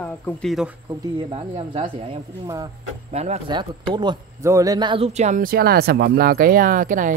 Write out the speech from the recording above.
Công ty thôi, công ty bán em giá rẻ em cũng bán bác giá cực tốt luôn. Rồi lên mã giúp cho em sẽ là sản phẩm là cái này.